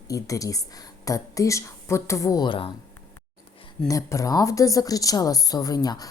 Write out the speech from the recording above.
Ідріс. Та ти ж потвора. Неправда, закричала совеня.